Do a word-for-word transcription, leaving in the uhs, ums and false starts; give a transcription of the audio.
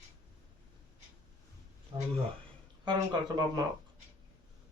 স্মরণ কর। স্মরণ কর তোর বাপ মা।